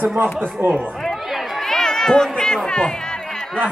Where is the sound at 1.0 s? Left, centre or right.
Centre.